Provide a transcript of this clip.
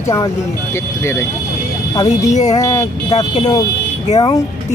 चावल दिए। कितने दे रहे? अभी दिए हैं 10 किलो गेहूँ।